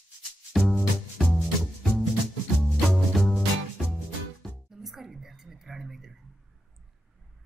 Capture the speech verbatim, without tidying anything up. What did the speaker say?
नमस्कार विद्यार्थी मित्र आणि मैत्रिणी.